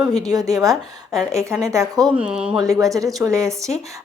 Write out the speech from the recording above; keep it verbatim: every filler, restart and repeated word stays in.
Video দেওয়ার। আর এখানে দেখো মল্লিক বাজারে চলে এসেছি।